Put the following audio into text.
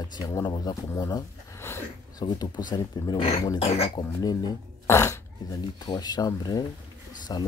Yango wana boza komona, soki topusani pembeni, bomona eza ndako ya monene, ezali trois chambre, salon.